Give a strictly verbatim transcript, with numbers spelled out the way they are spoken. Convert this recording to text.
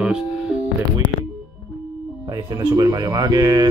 De Wii, la edición de Super Mario Maker.